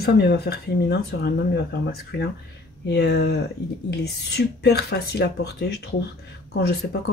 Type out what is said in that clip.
Une femme, il va faire féminin, sur un homme, il va faire masculin. Et il est super facile à porter, je trouve. Quand je sais pas.